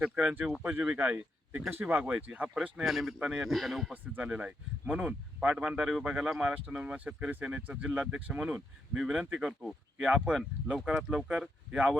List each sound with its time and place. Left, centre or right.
0.0 s speech: centre
0.6 s speech: right
2.6 s speech: centre
3.4 s speech: centre
3.9 s speech: centre
10.0 s speech: centre